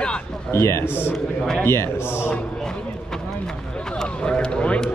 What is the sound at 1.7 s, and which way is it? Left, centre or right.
Speech, left.